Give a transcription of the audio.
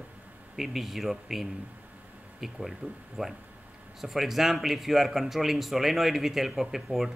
PB0 pin equal to 1. So for example, if you are controlling solenoid with help of a port